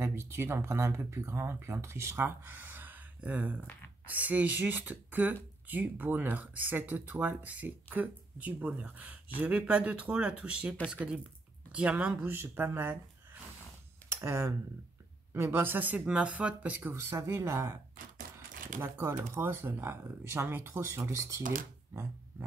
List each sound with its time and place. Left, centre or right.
0.0 s speech: right; by 12.3 s centre
12.3 s speech: right
14.0 s a sound: right
15.3 s speech: right
15.6 s speech: right
16.8 s speech: right
21.9 s speech: right